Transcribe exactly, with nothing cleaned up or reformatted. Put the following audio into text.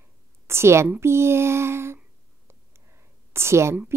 前边，前边。